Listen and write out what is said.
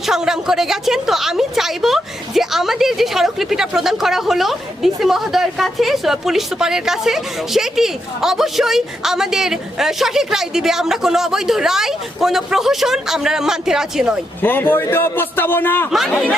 সংগ্রাম করে গেছেন। তো আমি চাইবো যে আমাদের যে স্মারকলিপিটা প্রদান করা হলো ডিসি মহোদয়ের কাছে, পুলিশ সুপারের কাছে, সেটি অবশ্যই আমাদের সঠিক রায় দিবে। আমরা কোনো অবৈধ রায়, কোনো প্রহসন আমরা মানতে রাজি নই। অবৈধ প্রস্তাবনা। মানি।